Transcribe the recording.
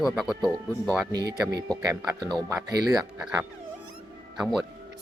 นวดมาโกโตะรุ่นบอสนี้จะมีโปรแกรมอัตโนมัติให้เลือกนะครับ ทั้งหมด